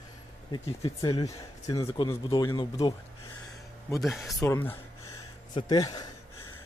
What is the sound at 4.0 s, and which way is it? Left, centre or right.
Speech, centre.